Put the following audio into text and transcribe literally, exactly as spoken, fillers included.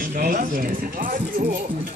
Der ist ja trotzdem ziemlich gut.